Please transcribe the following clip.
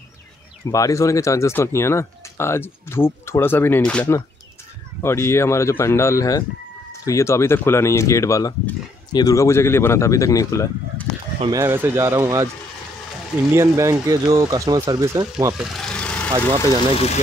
बारिश होने के चांसेस तो नहीं है ना, आज धूप थोड़ा सा भी नहीं निकला है ना। और ये हमारा जो पंडाल है तो ये तो अभी तक खुला नहीं है, गेट वाला, ये दुर्गा पूजा के लिए बना था, अभी तक नहीं खुला है। और मैं वैसे जा रहा हूँ आज इंडियन बैंक के जो कस्टमर सर्विस है वहाँ पे, आज वहाँ पे जाना है क्योंकि।